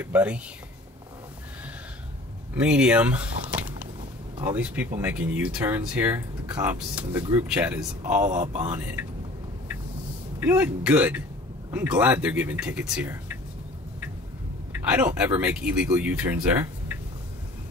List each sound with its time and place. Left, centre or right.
0.0 s speech: centre
2.5 s speech: centre
8.2 s speech: right
8.5 s speech: centre
10.4 s speech: centre
14.7 s speech: centre